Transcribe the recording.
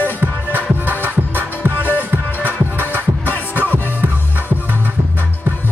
Let's go.